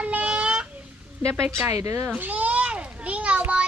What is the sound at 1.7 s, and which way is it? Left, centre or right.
Speech, right.